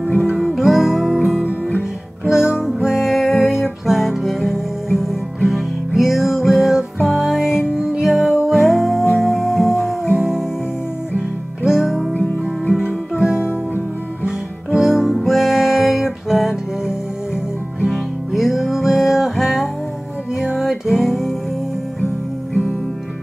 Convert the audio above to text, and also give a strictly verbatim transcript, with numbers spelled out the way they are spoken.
Bloom, bloom where you're planted. You will find your way. Bloom, bloom, bloom where you're planted. You will have your day.